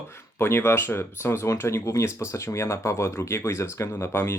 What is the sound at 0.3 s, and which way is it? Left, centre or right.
Speech, left.